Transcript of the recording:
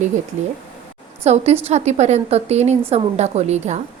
घेतली आहे. 34 छातीपर्यंत 3 इंच मुंडा खोली घ्या.